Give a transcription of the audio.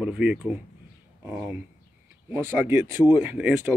Of the vehicle. Once I get to it, the installation.